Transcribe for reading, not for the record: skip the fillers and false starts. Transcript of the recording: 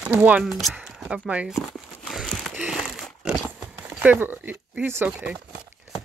One of my favorite. He's okay.